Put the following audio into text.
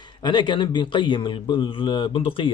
أنا كان نبي نقيم البندقية.